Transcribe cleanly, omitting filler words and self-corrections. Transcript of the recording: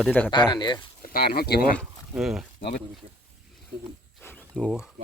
ได้ละกะตา นั่นเด้ กะตาเฮาเก็บ โอ้ เออ เอาไป โอ้